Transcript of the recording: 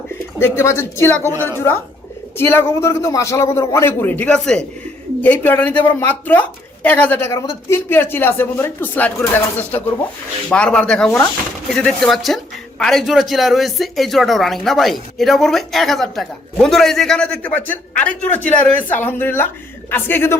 দেখতে পাচ্ছেন চিলা কবুতরের জোড়া। চিলা কবুতর কিন্তু মাশাআল্লাহ বন্ধুরা অনেক উড়ে, ঠিক আছে। এই পেয়ারটা নিতে পারো মাত্র 1000 টাকার মধ্যে। তিন পেয়ার চিলা আছে বন্ধুরা, একটু স্লাইড করে দেখানোর চেষ্টা করবো, বারবার দেখাবো না। এই যে দেখতে পাচ্ছেন আরেক জোড়া চিলা রয়েছে, এই জোড়াটাও রানিং না ভাই, এটা পড়বে 1000 টাকা। বন্ধুরা এই যে এখানে দেখতে পাচ্ছেন আরেক জোড়া চিলা রয়েছে, আলহামদুলিল্লাহ আজকে কিন্তু।